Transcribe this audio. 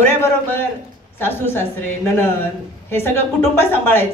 नवऱ्याबरोबर सासू सासरे, ननद हे सगळं कुटुंब सांभाळायचं.